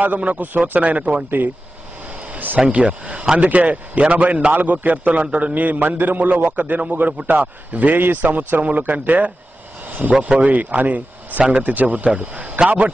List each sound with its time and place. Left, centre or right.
0.2 s a man's voice: right
2.3 s vehicle: right
2.6 s a man's voice: right
9.8 s vehicle: right
10.2 s a man's voice: right